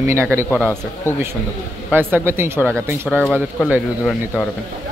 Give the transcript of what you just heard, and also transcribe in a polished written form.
মিনাকারি করা আছে, খুবই সুন্দর। প্রাইস থাকবে 300 টাকা। 300 টাকা বাজেট করলে এই রুদ্র নিতে পারবেন।